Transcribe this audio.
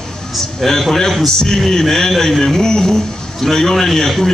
Korea Kusini imeenda imemove, tunaiona ni ya 10.